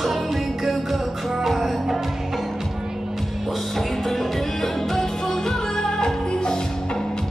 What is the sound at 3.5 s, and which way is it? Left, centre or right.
Music, centre.